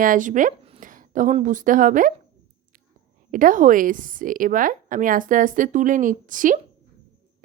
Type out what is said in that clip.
আসবে, তখন বুঝতে হবে এটা হয়ে এসছে। এবার আমি আস্তে আস্তে তুলে নিচ্ছি।